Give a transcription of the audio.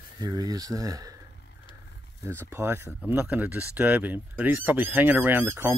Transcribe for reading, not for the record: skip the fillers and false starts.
Here he is there. There's a python. I'm not going to disturb him, but he's probably hanging around the